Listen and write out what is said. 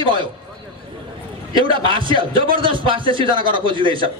भयो। एउटा भाष्य, जबरजस्त भाष्य सिर्जना गर्न खोजिँदैछ।